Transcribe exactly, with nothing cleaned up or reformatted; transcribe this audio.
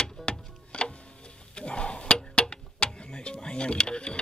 Oh, that makes my hands hurt.